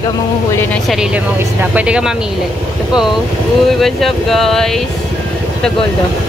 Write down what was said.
Ikaw manghuhuli ng sarili mong isda. Pwede ka mamili. Ito po. Uy, what's up, guys? Ito gold, oh.